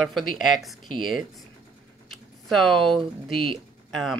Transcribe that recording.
For the Axkids. So the